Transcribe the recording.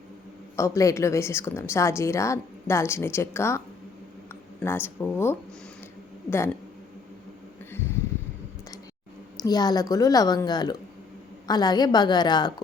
ఓ ప్లేట్లో వేసేసుకుందాం. సాజీరా, దాల్చిన చెక్క, నాసపువ్వు, యాలకులు, లవంగాలు, అలాగే బగారా ఆకు.